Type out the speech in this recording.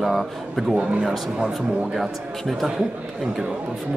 Begåvningar som har en förmåga att knyta ihop en grupp, en förmåga.